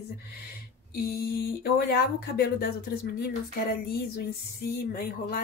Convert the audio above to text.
E eu olhava o cabelo das outras meninas, que era liso em cima, enrolado.